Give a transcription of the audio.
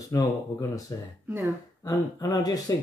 Know what we're going to say. No. And I just think.